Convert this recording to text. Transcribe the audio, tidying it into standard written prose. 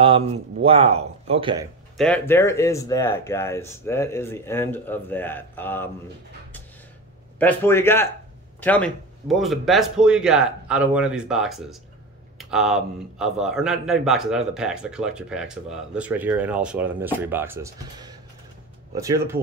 Wow. Okay. There is that, guys. That is the end of that. Best pull you got? Tell me, what was the best pull you got out of one of these boxes? Or not even boxes, out of the packs, the collector packs of this right here, and also out of the mystery boxes. Let's hear the pull.